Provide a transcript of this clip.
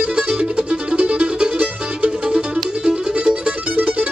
(no speech)